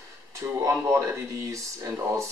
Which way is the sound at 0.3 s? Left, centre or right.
Right.